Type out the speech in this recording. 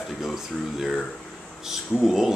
To go through their school.